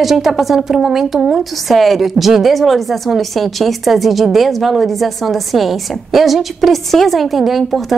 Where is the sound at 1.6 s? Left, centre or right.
Centre.